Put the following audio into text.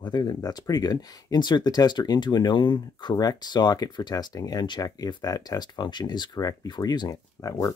That's pretty good. Insert the tester into a known correct socket for testing and check if that test function is correct before using it. That works.